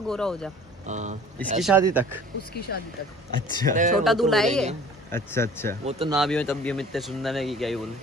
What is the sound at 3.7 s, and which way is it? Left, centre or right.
Speech, centre.